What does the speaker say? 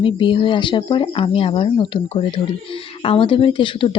আমি বিয়ে হয়ে আসার পর আমি আবারও নতুন করে ধরি। আমাদের বাড়িতে শুধু।